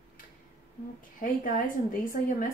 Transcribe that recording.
Okay, guys, and these are your messages.